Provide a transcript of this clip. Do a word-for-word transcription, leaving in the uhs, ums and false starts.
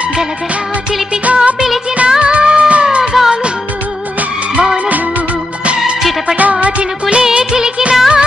గలగలా చిలిపిగా పిలిచిన గాలులు వానలు చిటపటా చినుకులే చిలికినా.